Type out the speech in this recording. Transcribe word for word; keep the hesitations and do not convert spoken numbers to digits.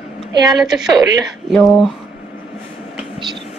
Är han lite full? Ja.